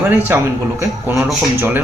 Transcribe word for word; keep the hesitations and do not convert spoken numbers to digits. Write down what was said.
এবার এই চাউমিনগুলোকে কোনো রকম জলের।